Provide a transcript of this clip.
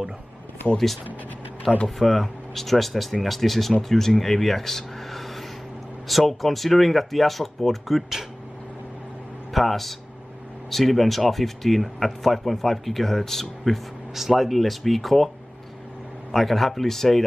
For this type of stress testing, as this is not using AVX. So considering that the ASRock board could pass Cinebench R15 at 5.5 GHz with slightly less vCore, I can happily say